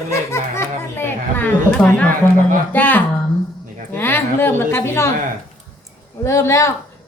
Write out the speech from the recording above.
เลขมานะครับ เลขมา อุปกรณ์ออกรางวัลหลักที่สาม นี่ครับ นะเริ่มแล้วค่ะพี่น้อง เริ่มแล้ว